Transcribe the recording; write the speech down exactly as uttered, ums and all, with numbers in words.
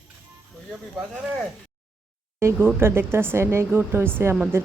এই গরুটা দেখতেছেন, এই গরুটা হইছে আমাদের।